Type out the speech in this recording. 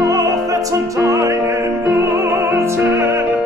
Aufwärts von deinem Busen.